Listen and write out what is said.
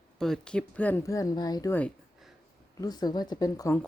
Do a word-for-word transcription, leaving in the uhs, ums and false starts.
เปิดคลิปเพื่อนเพื่อนไว้ด้วย รู้สึกว่าจะเป็นของ